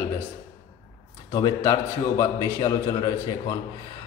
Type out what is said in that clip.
Alves. তবে তার চেয়েও বেশি আলোচনা রয়েছে এখন।